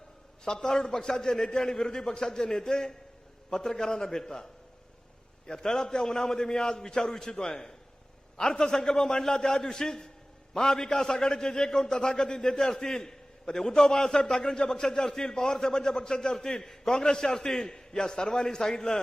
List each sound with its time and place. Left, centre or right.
0.4 s a man's voice: centre
5.5 s a man's voice: left